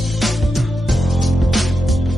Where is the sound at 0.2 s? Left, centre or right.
Centre.